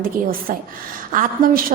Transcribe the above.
వస్తాయి. ఆత్మవిశ్వాసం.